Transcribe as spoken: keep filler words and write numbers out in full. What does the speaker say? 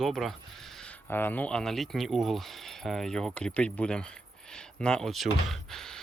Добра. А, Ну, а на літній угол е, його кріпить будемо на оцю.